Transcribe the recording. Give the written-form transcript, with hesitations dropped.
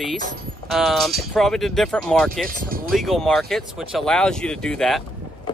These, probably to different markets, legal markets, which allows you to do that.